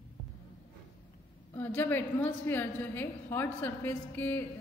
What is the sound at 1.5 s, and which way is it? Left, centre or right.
A woman's voice, centre.